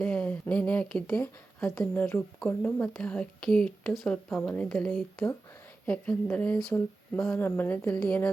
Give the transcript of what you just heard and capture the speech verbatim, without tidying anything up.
ನೆನೆ ಹಾಕಿದ್ದೆ, ಅದನ್ನು ರುಬ್ಕೊಂಡು ಮತ್ತು ಅಕ್ಕಿ ಹಿಟ್ಟು ಸ್ವಲ್ಪ ಮನೆಯಲ್ಲೇ ಇತ್ತು. ಯಾಕಂದರೆ ಸ್ವಲ್ಪ ನಮ್ಮ ಮನೆಯಲ್ಲಿ ಏನಾದರೂ.